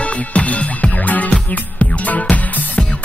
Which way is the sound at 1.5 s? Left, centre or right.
Left.